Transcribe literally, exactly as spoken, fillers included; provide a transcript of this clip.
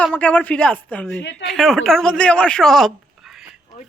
আমাকে আবার ফিরে আসতে হবে, ওটার মধ্যেই আমার সব।